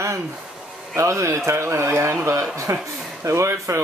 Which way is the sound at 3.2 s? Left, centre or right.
Right.